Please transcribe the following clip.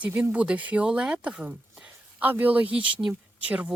Він буде фіолетовим, а в біологічній червоним.